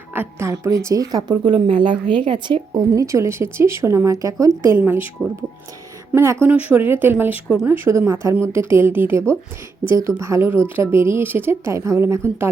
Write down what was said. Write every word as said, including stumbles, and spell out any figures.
আর তারপরে যেই কাপড়গুলো মেলা হয়ে গেছে অমনি চলে এসেছি সোনামাকে এখন তেল মালিশ করব। মানে এখনও শরীরে তেল মালিশ করবো না, শুধু মাথার মধ্যে তেল দিয়ে দেবো। যেহেতু ভালো রোদটা বেরিয়ে এসেছে তাই ভাবলাম এখন।